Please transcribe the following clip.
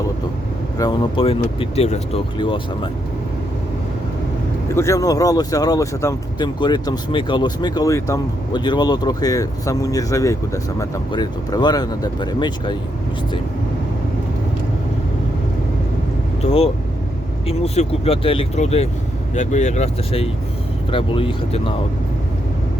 То вже воно повинно піти вже з того хліва саме. І хоча воно гралося, гралося, там тим коритом смикало, смикало і там одірвало трохи саму нержавейку, де саме там корито приварене, де перемичка і між цим. Того і мусив купляти електроди, якби якраз це ще й треба було їхати на.